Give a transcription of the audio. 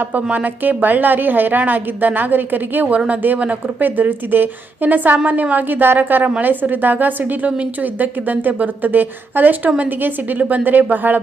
ತಾಪಮಾನಕ್ಕೆ ಬಳ್ಳಾರಿ ಹೈರಾಣಾಗಿದ್ದ ನಾಗರಿಕರಿಗೆ ವರುಣ ದೇವನ ಕೃಪೆ ದೊರೆತಿದೆ. ಇನ್ನು ಸಾಮಾನ್ಯವಾಗಿ ಧಾರಾಕಾರ ಮಳೆ ಸುರಿದಾಗ ಸಿಡಿಲು ಮಿಂಚು ಇದ್ದಕ್ಕಿದ್ದಂತೆ ಬರುತ್ತದೆ. ಅದೆಷ್ಟೋ ಮಂದಿಗೆ ಸಿಡಿಲು ಬಂದರೆ ಬಹಳ.